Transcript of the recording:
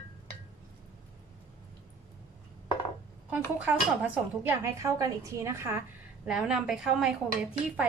คนคลุกเคล้าส่วนผสมทุกอย่างให้เข้ากันอีกทีนะคะ แล้วนำไปเข้าไมโครเวฟที่ไฟ